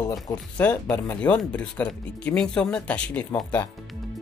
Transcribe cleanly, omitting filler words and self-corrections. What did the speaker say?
Dollar kursi 1 million 142 ming so'mni tashkil etmoqda.